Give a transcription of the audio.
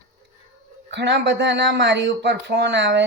ઘણા બધાના મારી ઉપર ફોન આવે.